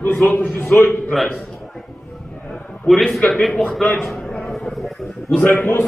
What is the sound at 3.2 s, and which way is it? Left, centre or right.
Speech, centre.